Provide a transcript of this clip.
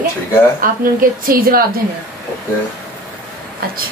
ठीक है। आपने उनके सही जवाब देने हैं। ओके। अच्छा।